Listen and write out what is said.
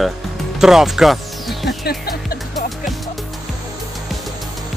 Травка.